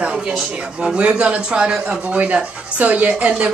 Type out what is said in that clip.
Big issue. Yeah, but we're gonna try to avoid that. So yeah, and the